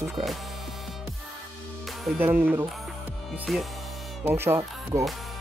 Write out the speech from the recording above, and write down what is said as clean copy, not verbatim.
Subscribe. Like that in the middle. You see it? Long shot, goal.